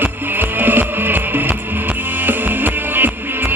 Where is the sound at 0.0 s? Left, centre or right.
Right.